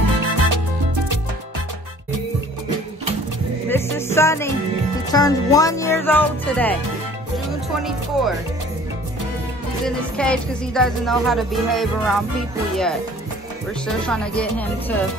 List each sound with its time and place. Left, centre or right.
0.0 s music: right
3.6 s music: centre
9.8 s music: centre
14.0 s music: centre